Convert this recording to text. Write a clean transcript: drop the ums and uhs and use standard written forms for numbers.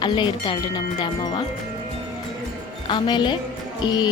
ಅಲ್ಲೇ ಇರ್ತಾಳ್ರಿ ನಮ್ಮ ದ್ಯಾಮವ್ವ. ಆಮೇಲೆ ಈ.